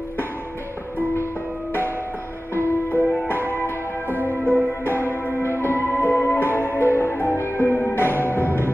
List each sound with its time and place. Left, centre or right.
2.5 s music: left
5.2 s music: left